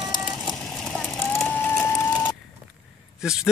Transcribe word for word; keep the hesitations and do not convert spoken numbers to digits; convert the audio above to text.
This.